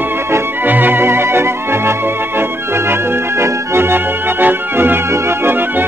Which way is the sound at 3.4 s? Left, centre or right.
Right.